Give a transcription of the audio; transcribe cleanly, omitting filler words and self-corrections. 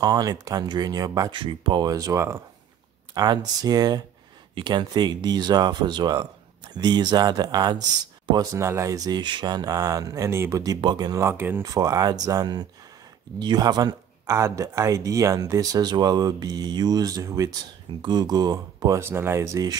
On, it can drain your battery power as well. Ads here, you can take these off as well. These are the ads, personalization and enable debugging login for ads, and you have an ad ID, and this as well will be used with Google personalization.